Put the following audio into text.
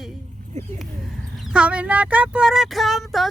আমি লেখাপড়া খাম তো।